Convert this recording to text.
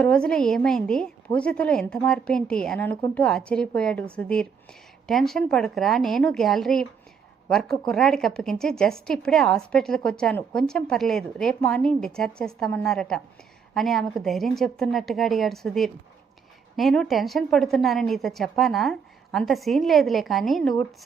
రోజులో ఏమైంది? పూజితలో ఎంత మార్పేంటి అని అనుకుంటూ ఆశ్చర్యపోయాడు సుధీర్. టెన్షన్ పడకురా, నేను గ్యాలరీ వర్క్ కుర్రాడికి అప్పగించి జస్ట్ ఇప్పుడే హాస్పిటల్కి వచ్చాను. కొంచెం పర్లేదు, రేపు మార్నింగ్ డిశ్చార్జ్ చేస్తామన్నారట అని ఆమెకు ధైర్యం చెప్తున్నట్టుగా అడిగాడు సుధీర్. నేను టెన్షన్ పడుతున్నానని నీతో చెప్పానా? అంత సీన్ లేదులే, కానీ నువ్వు.